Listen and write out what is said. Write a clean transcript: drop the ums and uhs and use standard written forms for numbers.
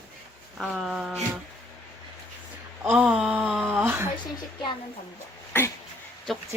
아. 아. 훨씬 쉽게 하는 방법. 쪽지.